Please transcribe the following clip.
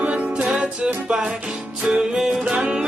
ว่าเธอจะไปเธอไม่รัง